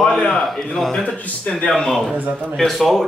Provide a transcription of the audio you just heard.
Olha, ele não tenta te estender a mão. Exatamente. O pessoal.